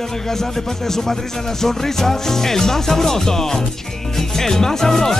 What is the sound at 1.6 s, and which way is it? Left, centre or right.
Speech, centre.